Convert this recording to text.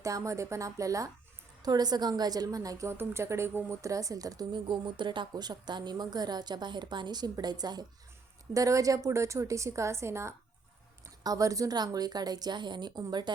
त्यामध्ये पण आपल्याला थोडंसं गंगाजल म्हणा किंवा तुमच्याकडे गोमूत्र असेल तर तुम्ही गोमूत्र टाकू शकता आणि मग घराच्या बाहेर पाणी शिंपडायचं आहे. दरवाजापुढं छोटीशी का असेना आवर्जून रांगोळी काढायची आहे आणि उंबरठ्याला.